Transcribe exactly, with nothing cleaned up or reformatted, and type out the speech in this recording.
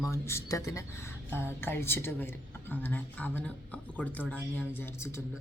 അവൻ ഇഷ്ടത്തിന് ആ, കഴിച്ചിട്ട് വരും. അങ്ങനെ അവന് കൊടുത്തുവിടാമെന്ന് ഞാൻ വിചാരിച്ചിട്ടുണ്ട്.